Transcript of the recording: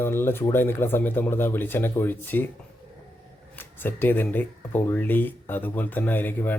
നല്ല ചൂടായി നിൽക്കുന്ന സമയത്ത് നമ്മളിതാ വെളിച്ചെണ്ണയൊക്കെ ഒഴിച്ച് സെറ്റ് ചെയ്തിട്ടുണ്ട്. അപ്പോൾ ഉള്ളി, അതുപോലെ തന്നെ അതിലേക്ക് വേണ്ട.